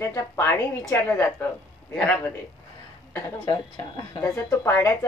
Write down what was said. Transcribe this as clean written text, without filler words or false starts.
त्याचं पाणी विचारलं जातं घरामध्ये. अच्छा अच्छा. तसं तो पाण्याचा.